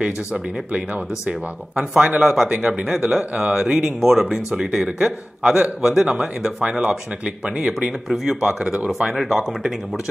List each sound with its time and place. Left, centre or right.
0.0 s speech: right
8.1 s speech: centre
9.1 s speech: centre